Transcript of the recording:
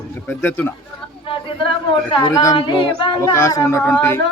పెద్ద ఎత్తున టూరిజంలో అవకాశం ఉన్నటువంటి.